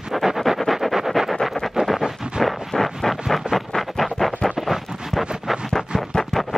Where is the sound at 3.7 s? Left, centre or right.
Centre.